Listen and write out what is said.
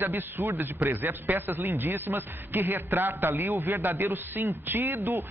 Absurdas de presépios, peças lindíssimas que retrata ali o verdadeiro sentido